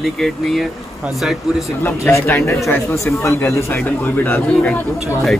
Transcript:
Delicate नहीं है, side पूरी मतलब स्टैंडर्ड चॉइस में simple girlish item कोई भी डाल सकते हैं इनको।